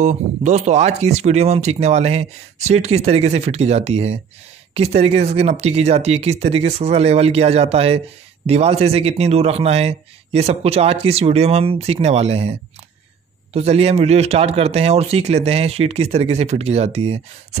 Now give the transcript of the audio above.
दोस्तों आज की इस वीडियो में हम सीखने वाले हैं शीट किस तरीके से फिट की जाती है, किस तरीके से इसकी नपती की जाती है, किस तरीके से इसका लेवल किया जाता है, दीवार से इसे कितनी दूर रखना है, ये सब कुछ आज की इस वीडियो में हम सीखने वाले हैं। तो चलिए हम वीडियो स्टार्ट करते हैं और सीख लेते हैं शीट किस तरीके से फिट की जाती है।